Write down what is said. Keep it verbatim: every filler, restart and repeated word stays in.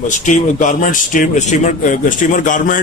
Steam garment, steam steamer steamer garment.